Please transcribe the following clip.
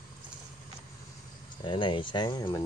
Cái này sáng thì mình.